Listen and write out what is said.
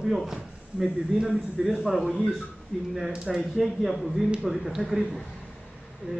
Οποίο με τη δύναμη της εταιρείας παραγωγής, τα εχέγγυα που δίνει το ΔΗΠΕΘΕ Κρήτης.